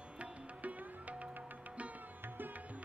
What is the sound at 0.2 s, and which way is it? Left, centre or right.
Music, right.